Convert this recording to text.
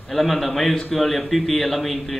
எல்லாமே அந்த MySQL, FTP எல்லாமே.